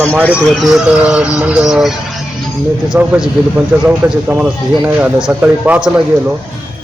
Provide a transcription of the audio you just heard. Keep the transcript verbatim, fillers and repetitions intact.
मारीत होते तर मग मी ते चौकशी केली, पण त्या चौकशीत का मला हे नाही झालं. सकाळी पाचला गेलो.